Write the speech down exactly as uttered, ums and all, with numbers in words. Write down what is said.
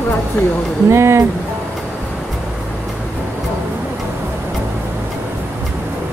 ね。